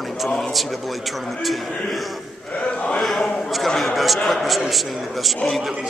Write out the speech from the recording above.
From an NCAA tournament team. It's got to be the best quickness we've seen, the best speed that we've